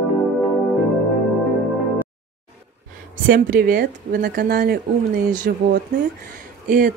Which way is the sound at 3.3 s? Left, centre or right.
Right.